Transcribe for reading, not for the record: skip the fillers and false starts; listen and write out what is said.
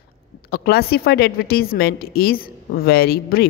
A classified advertisement is very brief.